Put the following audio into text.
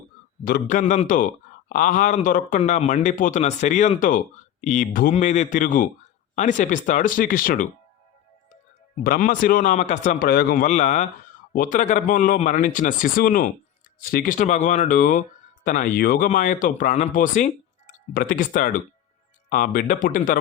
దుర్గంధంతో, ఆహారం దొరకకుండా మండిపోతున్న శరీరంతో ఈ భూమి మీదే తిరుగు అని శపిస్తాడు శ్రీకృష్ణుడు. బ్రహ్మ శిరోనామకాస్త్రం ప్రయోగం వల్ల ఉత్తర గర్భంలో మరణించిన శిశువును శ్రీకృష్ణ భగవానుడు తన యోగమాయతో ప్రాణం పోసి బ్రతికిస్తాడు. ఆ బిడ్డ పుట్టిన తర్వాత.